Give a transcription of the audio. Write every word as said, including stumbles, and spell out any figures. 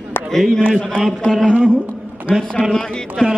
यही मैं समाप्त कर रहा हूँ। मैं सर्लाही।